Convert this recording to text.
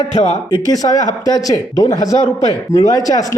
ठेवा, 21व्या हप्त्याचे 2000 रुपये मिळवायचे असले.